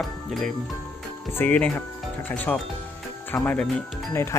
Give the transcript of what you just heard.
อย่าลืมไปซื้อนะครับ ถ้าใครชอบ ขาไม้แบบนี้ในไทย